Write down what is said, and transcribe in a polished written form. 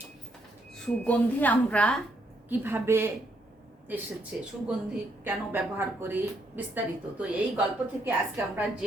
সুগন্ধি আমরা কিভাবে এসেছে, সুগন্ধি কেন ব্যবহার করি বিস্তারিত। তো এই গল্প থেকে আজকে আমরা যে